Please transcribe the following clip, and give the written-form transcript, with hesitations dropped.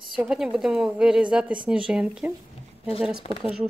Сьогодні будемо вирізати сніжинки. Я зараз покажу,